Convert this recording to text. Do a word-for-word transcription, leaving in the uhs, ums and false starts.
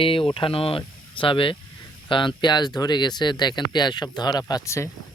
ওঠানো যাবে, কারণ পেঁয়াজ ধরে গেছে। দেখেন পেঁয়াজ সব ধরা পাচ্ছে।